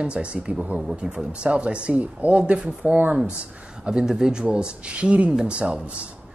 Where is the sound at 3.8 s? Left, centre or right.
Centre.